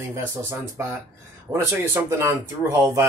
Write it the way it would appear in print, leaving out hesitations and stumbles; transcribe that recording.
Vestal Sunspot. I want to show you something on ThruHull.